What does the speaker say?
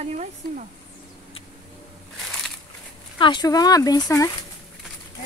Lá em cima. A chuva é uma benção, né?